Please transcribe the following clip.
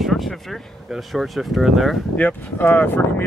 Short shifter. Got a short shifter in there. Yep. For